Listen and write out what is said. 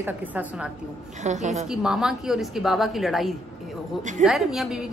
का किस्सा सुनाती हूँ कि इसकी मामा की और इसके बाबा की लड़ाई, जाहिर मियाँ बीवी।